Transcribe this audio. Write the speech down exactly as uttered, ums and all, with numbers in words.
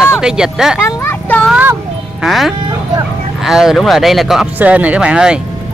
Có cái dịch á. Hả? Ừ đúng rồi, đây là con ốc sên này các bạn ơi.